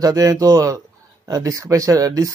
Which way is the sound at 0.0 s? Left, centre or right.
Right.